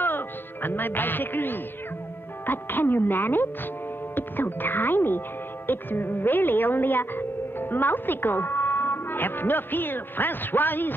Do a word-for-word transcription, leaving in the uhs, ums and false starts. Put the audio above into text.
On my bicycle. But can you manage? It's so tiny. It's really only a mousicle. Have no fear, Francois is